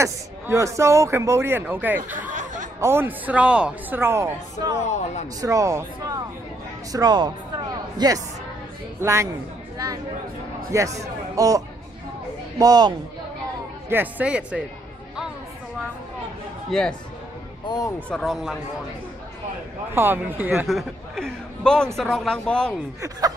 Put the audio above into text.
Yes, you're so Cambodian. Okay. អូនស្រស្រ ស្រឡាញ់ ស្រស្រ Yes. ឡាញ់ Yes. អូបង Yes, say it, say it. អងស្រងបង Yes. អងសរងឡាំងបង พ่อมึงเฮีย បងសរងឡាំងបង។